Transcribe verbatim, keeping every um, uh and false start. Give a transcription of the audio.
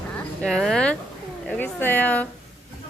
자, 여기 있어요.